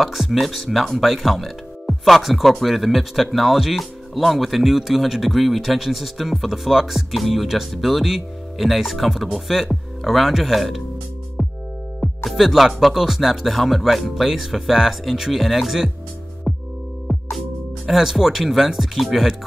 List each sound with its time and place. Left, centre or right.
0.0 s speech: centre
11.4 s music: centre
12.3 s speech: centre
16.5 s music: centre
17.1 s speech: centre